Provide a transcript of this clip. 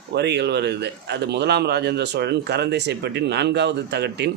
வரிகள் வருது. அது முதலாம் ராஜேந்திர சோழன் கரந்தை செப்பேட்டின் 4வது தகட்டின்.